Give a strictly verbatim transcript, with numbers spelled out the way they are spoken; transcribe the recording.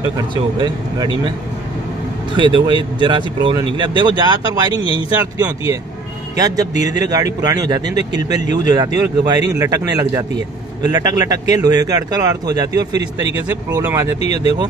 खर्चे हो गए गाड़ी में। तो ये देखो ये जरा सी प्रॉब्लम निकली। अब देखो ज़्यादातर वायरिंग यहीं से अर्थ क्यों होती है, क्या जब धीरे धीरे गाड़ी पुरानी हो जाती है तो किल पे ल्यूज हो जाती है और वायरिंग लटकने लग जाती है, तो लटक लटक के लोहे के अड़कर अर्थ हो जाती है और फिर इस तरीके से प्रॉब्लम आ जाती है। ये देखो।